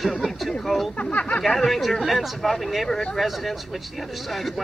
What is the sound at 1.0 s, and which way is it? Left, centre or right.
Speech, left.